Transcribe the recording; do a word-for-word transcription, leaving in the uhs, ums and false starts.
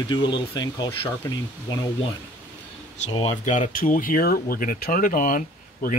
Do a little thing called Sharpening one oh one. So I've got a tool here. We're gonna turn it on. We're gonna